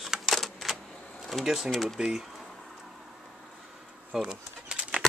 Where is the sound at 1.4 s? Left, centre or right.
Centre.